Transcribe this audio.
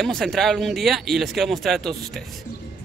Vamos a entrar algún día y les quiero mostrar a todos ustedes.